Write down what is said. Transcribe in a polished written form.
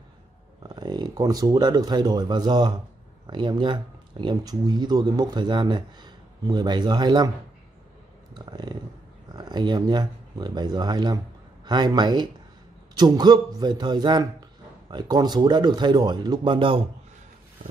Đấy, con số đã được thay đổi và giờ anh em nhé, anh em chú ý tôi cái mốc thời gian này, 17 giờ 25. Đấy, anh em nhé, 17 giờ 25, hai máy trùng khớp về thời gian. Đấy, con số đã được thay đổi lúc ban đầu.